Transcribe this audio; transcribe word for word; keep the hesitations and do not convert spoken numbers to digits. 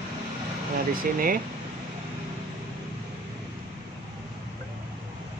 Nah, di sini.